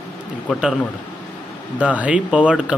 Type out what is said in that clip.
ಇಲ್ಲಿ ಕೊಟ್ಟಾರ ನೋಡ್ರಿ, the high powered.